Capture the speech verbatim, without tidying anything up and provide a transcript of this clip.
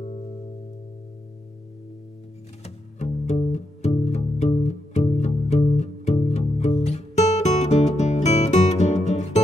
(no speech)